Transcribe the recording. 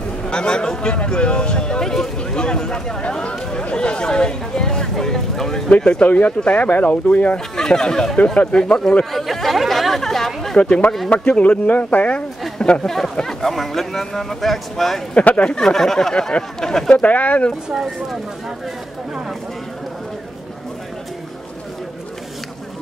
Mai tổ chức. Đi từ từ nha, tôi té bẻ đầu tôi nha. Tôi bắt con Linh. Coi chừng bắt trước con Linh nó té. Ông thằng Linh nó té XP. Té XP. Nó té.